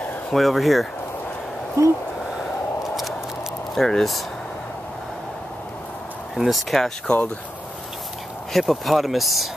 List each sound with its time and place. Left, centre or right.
0.3 s speech: centre
1.8 s speech: right
2.8 s a sound: centre
3.7 s speech: centre
6.3 s speech: centre
8.5 s speech: centre